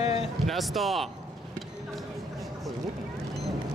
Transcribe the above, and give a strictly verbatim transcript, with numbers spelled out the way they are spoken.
ラスト。